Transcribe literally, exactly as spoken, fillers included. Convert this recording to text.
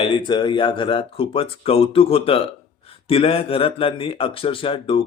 सायलीचं या घरात खूपच कौतुक होतं. तिला या घरातल्यांनी अक्षरशः डोक्यावर.